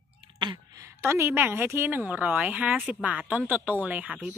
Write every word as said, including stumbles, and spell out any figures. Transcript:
อ่ะต้นนี้แบ่งให้ที่หนึ่งร้อยห้าสิบบาทต้นโตๆเลยค่ะพี่